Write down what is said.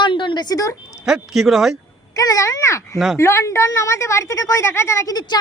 London বেশি দূর। হ্যাঁ, কি করে হয়? কেন জানেন না? না। লন্ডন আমাদের বাড়ি থেকে কই দেখা যায় না, কিন্তু।